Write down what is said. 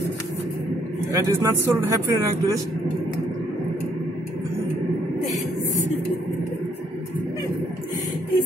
And it's not so happy like this.